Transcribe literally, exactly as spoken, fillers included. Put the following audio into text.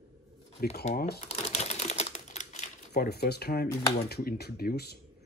Because for the first time, if you want to introduce.